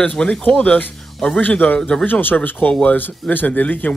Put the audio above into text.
When they called us, originally the original service call was, listen, they're leaking